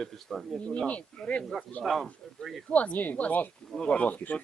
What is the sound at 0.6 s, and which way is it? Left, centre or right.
Speech, left.